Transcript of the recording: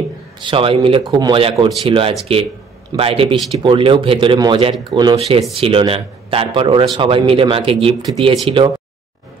সবাই মিলে খুব মজা করছিল আজকে। বাইরে বৃষ্টি পড়লেও ভেতরে মজার কোনো শেষ ছিল না। তারপর ওরা সবাই মিলে মাকে গিফট দিয়েছিল।